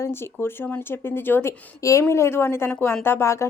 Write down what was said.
కూర్చోమని చెప్పింది జ్యోతి. ఏమీ లేదు అని తనకు అంతా బాగా.